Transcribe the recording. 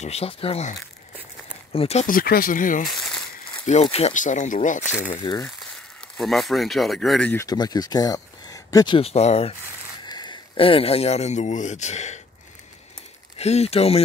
South Carolina. From the top of the Crescent Hill, the old campsite on the rocks over here, where my friend Charlie Grady used to make his camp, pitch his fire, and hang out in the woods. He told me